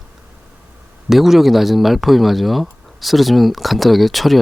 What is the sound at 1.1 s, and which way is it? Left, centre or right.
Speech, centre.